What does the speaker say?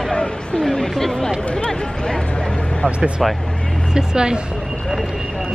Oh my god. Oh, it's this way. It's this way.